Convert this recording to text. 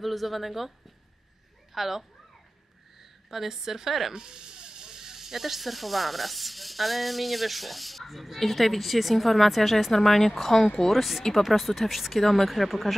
Wyluzowanego? Halo? Pan jest surferem. Ja też surfowałam raz, ale mi nie wyszło. I tutaj widzicie, jest informacja, że jest normalnie konkurs i po prostu te wszystkie domy, które pokażę.